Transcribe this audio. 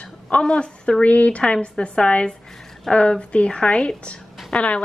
Almost 3 times the size of the height. And I